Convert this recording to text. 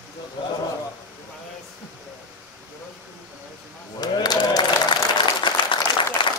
よろしくお願いします。